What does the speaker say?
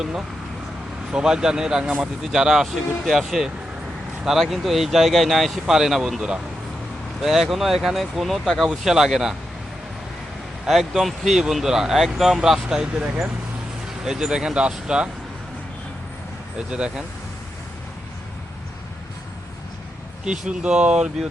জন্য সবাই জানে রাঙ্গামাটিতে যারা আসে ঘুরতে আসে তারা কিন্তু এই জায়গায় না এসে পারে না বন্ধুরা। তো এখনও এখানে কোনো টাকা পয়সা লাগে না, একদম ফ্রি বন্ধুরা, একদম রাস্তা। এই যে দেখেন, এই যে দেখেন রাস্তা, এই যে দেখেন কি সুন্দর ভিউ।